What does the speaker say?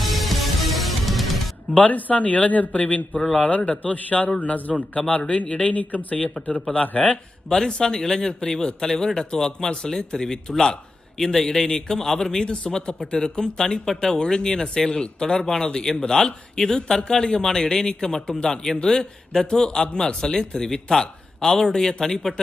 Barisan இளைஞர் பிரிவின் பொருளாளர் டத்தோ ஷாருல் நஸ்ருன் கமாருடின் இடைநீக்கம் செய்யப்பட்டிருப்பதாக பாரிசான் இளைஞர் பிரிவு தலைவர் டத்தோ அக்மால் சலே தெரிவித்துள்ளார். இந்த இடைநீக்கம் அவர் மீது சுமத்தப்பட்டிருக்கும் தனிப்பட்ட ஒழுங்கீன செயல்கள் தொடர்பானது என்பதால் இது தற்காலிகமான இடைநீக்கம் மட்டும்தான் என்று டத்தோ அக்மால் சலே தெரிவித்தார். அவருடைய தனிப்பட்ட